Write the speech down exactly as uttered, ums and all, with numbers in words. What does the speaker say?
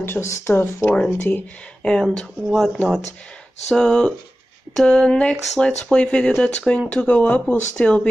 Of stuff, warranty and whatnot. So the next Let's Play video that's going to go up will still be